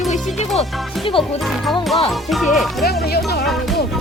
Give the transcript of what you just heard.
시지고 곧 있으면 학원 가. 3시에. 그래, 그럼 이 혼자 가라 그래도.